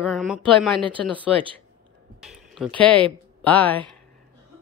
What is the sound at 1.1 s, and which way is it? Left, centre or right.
Speech, centre.